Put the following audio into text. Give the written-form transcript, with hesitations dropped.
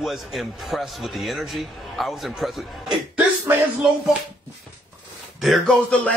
Was impressed with the energy. I was impressed with This man's low ball. There goes the last.